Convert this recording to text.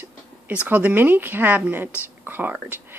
It's called the Mini Cabinet Card.